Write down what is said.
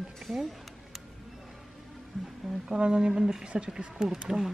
Tak, ale no nie będę pisać, jak jest kurka.